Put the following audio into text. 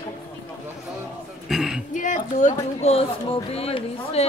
Jedno drugo smo bili sve.